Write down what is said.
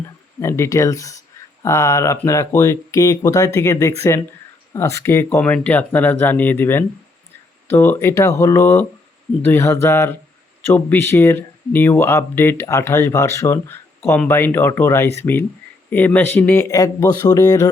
Details. আর আপনারা কে কোথায় থেকে দেখছেন আজকে কমেন্টে আপনারা জানিয়ে দিবেন। তো এটা হলো 2024-এর new update 28 version combined auto rice mill. এই মেশিনে এক বছরের।